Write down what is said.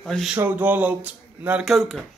Als je zo doorloopt naar de keuken.